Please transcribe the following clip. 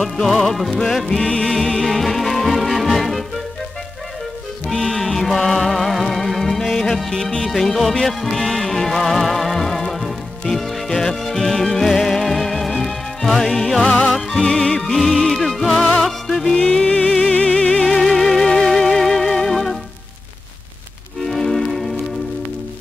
Dobře vím. Zpívám, nejhezčí píseň tobě zpívám, ty jsi štěstí mé a já chci být zas tvým.